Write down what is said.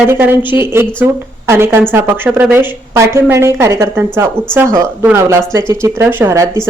पदाधिकाऱ्यांची एकजूट, अनेकांचा पक्षप्रवेश, पाठिंब्याने कार्यकर्त्यांचा उत्साह दुणावला असल्याचे चित्र शहरात दिसत.